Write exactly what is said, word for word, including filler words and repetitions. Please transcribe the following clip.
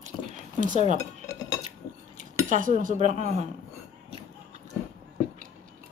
Ang sarap. Kaso yung sobrang anghang.